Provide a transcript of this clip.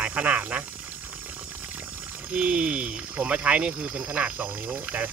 ายขนาดนะ ที่ผมมาใช้นี่คือเป็นขนาด 2 นิ้ว แต่